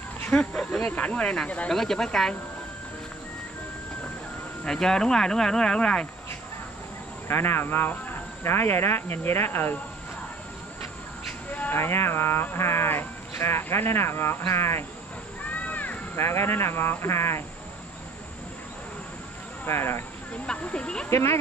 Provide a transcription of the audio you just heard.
Cái cảnh qua đây nè, đừng có chụp cái cây. Rồi chưa, đúng rồi, đúng rồi, đúng rồi, đúng rồi. Rồi nào, một. Đó vậy đó, nhìn vậy đó, ừ. Rồi nha, 1 2 3, cái nữa nào, 1 2 3, cái nữa nào, 1 2 3 rồi. Cái máy.